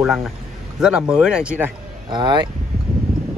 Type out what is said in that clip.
Lăng này rất là mới này anh chị này. Đấy.